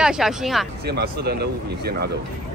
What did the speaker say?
要小心啊！先把私人的物品先拿走。